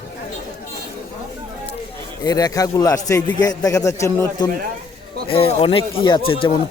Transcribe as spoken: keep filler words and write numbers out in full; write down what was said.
এই রেখাগুলো আসছে। এইদিকে দেখা যাচ্ছে নতুন অনেক ই আছে, যেমন।